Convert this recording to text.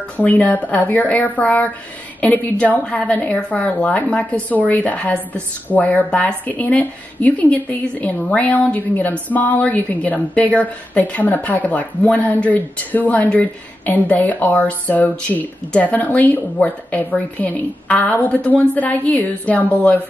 Cleanup of your air fryer. And if you don't have an air fryer like my Cosori that has the square basket in it, you can get these in round, you can get them smaller, you can get them bigger. They come in a pack of like 100, 200, and they are so cheap. Definitely worth every penny. I will put the ones that I use down below.